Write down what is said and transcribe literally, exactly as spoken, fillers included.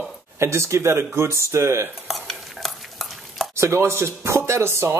And just give that a good stir. So guys, just put that aside.